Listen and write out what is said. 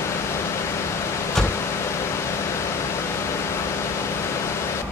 (no speech)